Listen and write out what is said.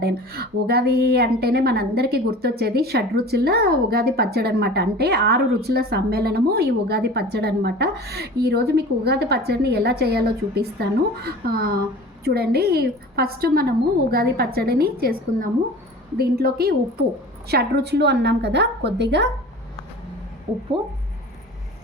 ఉగాది అంటేనే మనందరికీ గుర్తొచ్చేది షడ్రుచుల ఉగాది పచ్చడి అనమాట. అంటే 6 రుచుల సమ్మేళనము ఈ ఉగాది పచ్చడి అనమాట. ఈరోజు మీకు ఉగాది పచ్చడిని ఎలా చేయాలో చూపిస్తాను. చూడండి, ఫస్ట్ మనము ఉగాది పచ్చడిని చేసుకుందాము. దీంట్లోకి ఉప్పు, షడ్రుచులు అన్నాం కదా, కొద్దిగా ఉప్పు.